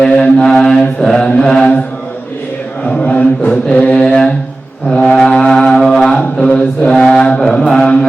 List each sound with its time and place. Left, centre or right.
0.0 s mantra: centre
3.0 s chant: left
3.7 s mantra: centre
4.9 s music: centre
5.7 s a sound: centre
6.9 s mantra: centre